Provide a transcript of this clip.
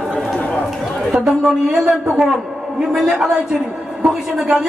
Te daf noonu yellentu ko woon ñu mel ni Alaay Sëriñ goxi Sénégal.